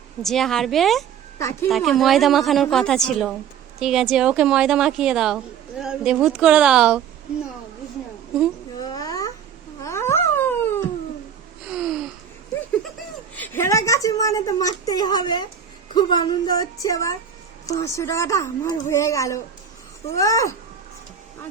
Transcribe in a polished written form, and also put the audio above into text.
যে হারবে তাকে ময়দা মাখানোর কথা ছিল। ঠিক আছে, ওকে ময়দা মাখিয়ে দাও, দে ভূত করে দাও। হেরা গেছে মানে তো মারতেই হবে। খুব আনন্দ হচ্ছে, আবার 500 টাকাটা আমার হয়ে গেল। ও।